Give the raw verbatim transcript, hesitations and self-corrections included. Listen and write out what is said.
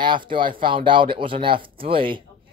After I found out it was an F three.